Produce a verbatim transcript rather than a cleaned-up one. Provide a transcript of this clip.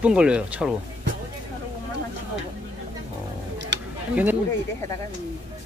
분 걸려요, 차로? 차로 오면 한 십오 분. 어. 걔네 오래 이래 해다가.